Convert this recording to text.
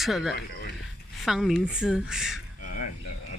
的方明珠。